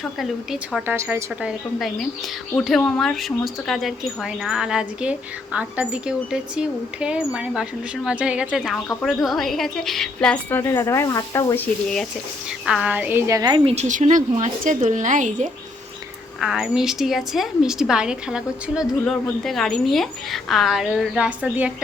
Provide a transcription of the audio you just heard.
সকালে উঠি 6টা 6:30 এরকম টাইমে উঠেও আমার সমস্ত কাজ আর কি হয় না। আর আজকে 8টার দিকে উঠেছি, উঠে মানে বাসন টাসন মাজা হয়ে গেছে, জামা কাপড়ও ধোয়া হয়ে গেছে, প্লাস তোমাদের দাদাভাই ভাতটাও বসিয়ে দিয়ে গেছে। আর এই জায়গায় মিঠি সোনা ঘুমাচ্ছে দোলনায়, এই যে। আর মিষ্টি গেছে, মিষ্টি বাইরে খেলা করছিলো ধুলোর মধ্যে গাড়ি নিয়ে, আর রাস্তা দিয়ে একটা।